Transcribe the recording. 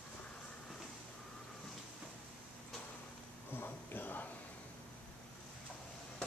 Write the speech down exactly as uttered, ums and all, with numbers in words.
Oh, God.